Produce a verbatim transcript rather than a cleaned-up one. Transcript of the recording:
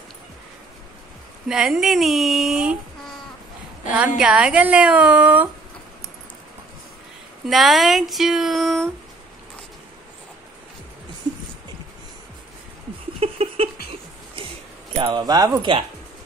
नंदिनी, आप क्या कर रहे हो? नाचू। क्या हुआ बाबू, क्या?